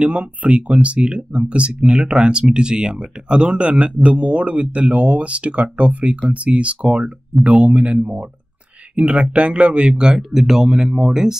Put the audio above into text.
Minimum ഫ്രീക്വൻസിയിൽ നമുക്ക് signal transmit ചെയ്യാൻ പറ്റും. അതുകൊണ്ട് തന്നെ the mode with the lowest cut off frequency is called dominant mode. In rectangular waveguide, the dominant mode is